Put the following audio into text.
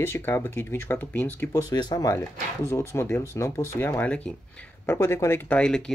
Este cabo aqui de 24 pinos que possui essa malha. Os outros modelos não possuem a malha aqui. Para poder conectar ele aqui